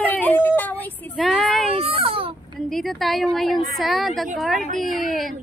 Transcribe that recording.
Guys, nandito tayo ngayon sa The Garden.